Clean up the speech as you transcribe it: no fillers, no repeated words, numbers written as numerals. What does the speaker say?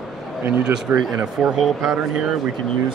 And you just very, in a four-hole pattern here, we can use.